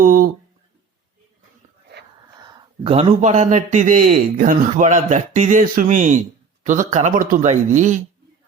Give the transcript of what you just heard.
గనుపడనట్టిదే, గనుపడదట్టిదే సుమి. తుద కనబడుతుందా ఇది?